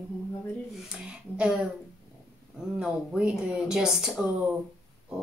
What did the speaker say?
Мы говорили? No, we just.